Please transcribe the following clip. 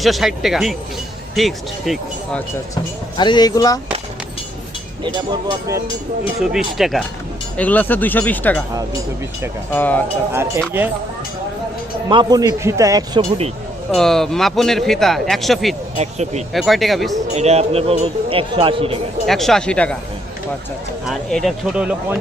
260 টাকা। ঠিক। ফিক্সড। ঠিক। আচ্ছা আচ্ছা। আর এই এইগুলা? এটা পড়বো আপনার 220 টাকা। এগুলো আছে 220 টাকা। হ্যাঁ, 220 টাকা। আচ্ছা। আর এই যে মাপনি ফিতা 100 ফুটি। ও, মাপনের ফিতা 100 ফিট। 100 ফিট। কয় টাকা পিস? এটা আপনার পড়বো 180 টাকা। 180 টাকা। আচ্ছা আচ্ছা। আর এটা ছোট হলো।